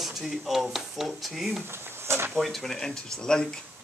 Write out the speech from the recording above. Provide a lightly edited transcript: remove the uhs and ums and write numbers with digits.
Velocity of 14 at the point when it enters the lake.